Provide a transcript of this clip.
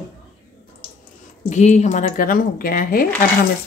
घी हमारा गर्म हो गया है। अब हम इस